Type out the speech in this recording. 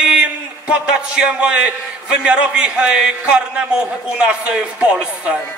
I poddać się wymiarowi karnemu u nas w Polsce.